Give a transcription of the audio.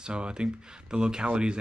So I think the localities